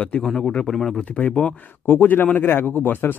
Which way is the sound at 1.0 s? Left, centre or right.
Left.